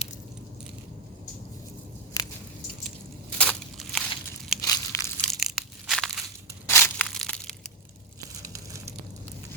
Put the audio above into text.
(no speech)